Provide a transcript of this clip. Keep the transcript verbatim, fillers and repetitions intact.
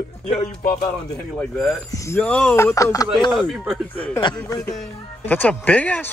Yo, you pop out on Danny like that? Yo, what the fuck? Like, happy birthday. Happy birthday. That's a big ass.